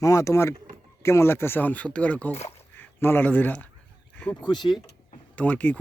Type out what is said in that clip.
মামা তোমার কেমন লাগতেছে এখন সত্যি করে কও, নলাটা ধইরা? খুব খুশি। তোমার কি?